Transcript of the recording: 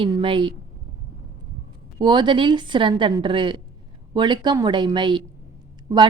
இன்மை. ஓதலில் சிறந்தன்று ஒழுக்கமுடைமை.